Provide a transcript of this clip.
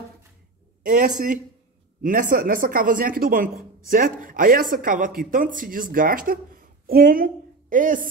nessa cavazinha aqui do banco, certo? Aí essa cava aqui tanto se desgasta como